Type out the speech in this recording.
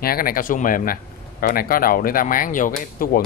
Nha, cái này cao su mềm nè. Rồi này có đầu để ta máng vô cái túi quần.